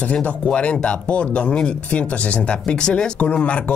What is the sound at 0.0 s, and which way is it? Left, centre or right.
Speech, left.